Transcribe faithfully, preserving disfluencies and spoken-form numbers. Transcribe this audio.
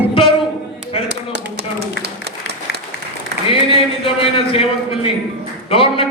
ఉంటారు, చరిత్రలో ఉంటారు. నేనే నిజమైన సేవకుల్ని. డోర్న.